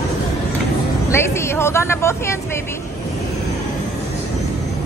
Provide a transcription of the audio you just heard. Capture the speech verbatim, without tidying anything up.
Lacey, hold on to both hands, baby.